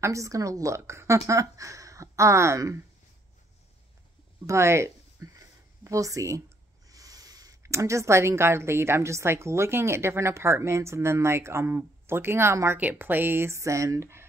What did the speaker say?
I'm just going to look. But we'll see. I'm just letting God lead. I'm just like looking at different apartments and then like I'm looking at Marketplace and